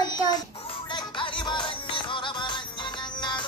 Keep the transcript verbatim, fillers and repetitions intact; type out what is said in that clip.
കൂടെ കളി പറഞ്ഞ് സൊറ പറഞ്ഞ് ഞങ്ങൾ.